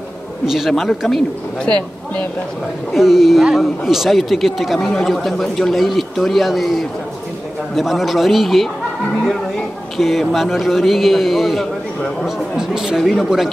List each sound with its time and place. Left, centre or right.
0.5 s speech: centre
1.7 s speech: centre
2.9 s speech: centre
9.1 s a sound: centre
9.9 s speech: centre